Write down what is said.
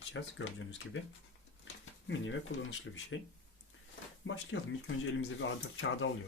Gördüğünüz gibi. Mini ve kullanışlı bir şey. Başlayalım. İlk önce elimize bir A4 kağıdı alıyoruz.